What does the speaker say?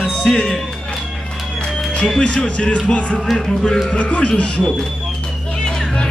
Сене, чтоб еще через 20 лет мы были в такой же жопе.